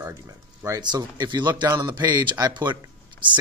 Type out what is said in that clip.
Argument, right? So if you look down on the page, I put